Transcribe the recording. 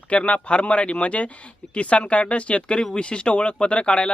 शेतकऱ्यांना farmer ID म्हणजे किसान card, शेतकरी विशिष्ट ओळखपत्र काढायला.